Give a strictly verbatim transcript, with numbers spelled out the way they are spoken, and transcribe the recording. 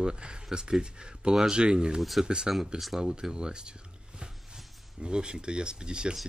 Так сказать, положения, вот с этой самой пресловутой властью? Ну, в общем-то, я с пятьдесят.